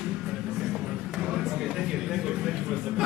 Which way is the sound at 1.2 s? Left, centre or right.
Centre.